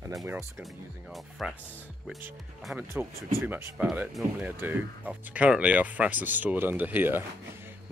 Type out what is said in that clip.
And then we're also going to be using our frass, which I haven't talked to too much about it. Normally I do. So currently our frass is stored under here.